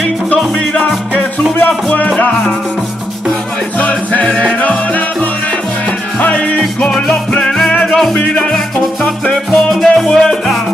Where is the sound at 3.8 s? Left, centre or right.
Left.